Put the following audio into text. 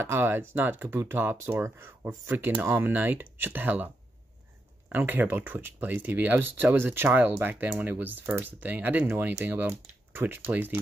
It's not Kabutops or freaking Omanyte. Shut the hell up. I don't care about Twitch Plays TV. I was a child back then when it was the first thing. I didn't know anything about Twitch Plays TV.